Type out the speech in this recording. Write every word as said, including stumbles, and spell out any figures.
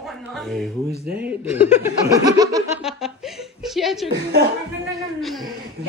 Hey, who is that though? She had your.